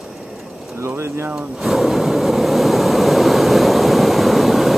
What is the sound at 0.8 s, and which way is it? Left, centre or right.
Speech, right.